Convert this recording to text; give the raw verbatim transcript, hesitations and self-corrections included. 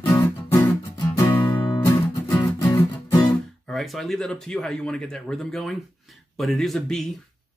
All right, so I leave that up to you how you want to get that rhythm going, but it is a B.